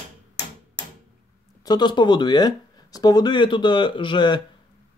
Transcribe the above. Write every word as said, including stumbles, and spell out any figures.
Co to spowoduje? Spowoduje to, że